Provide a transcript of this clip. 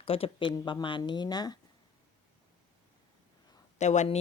ก็จะเป็นประมาณนี้นะ แต่วันนี้